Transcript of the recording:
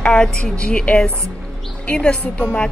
RTGS in the supermarket.